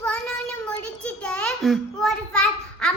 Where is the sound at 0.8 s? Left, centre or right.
Centre.